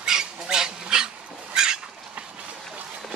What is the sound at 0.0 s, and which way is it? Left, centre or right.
Dog, centre.